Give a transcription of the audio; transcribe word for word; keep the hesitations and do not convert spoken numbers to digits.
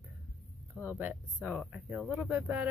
A little bit, so I feel a little bit better.